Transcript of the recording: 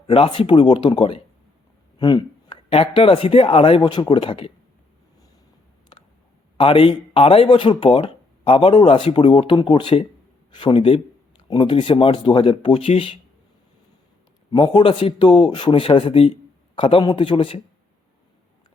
রাশি পরিবর্তন করে। একটা রাশিতে 2.5 বছর করে থাকে। আর এই 2.5 বছর পর আবারও রাশি পরিবর্তন করছে শনিদেব 29শে মার্চ 2025। মকর রাশির তো শনির সাড়ে সাতি খাতাম হতে চলেছে।